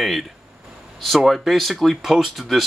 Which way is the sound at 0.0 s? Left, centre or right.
Centre.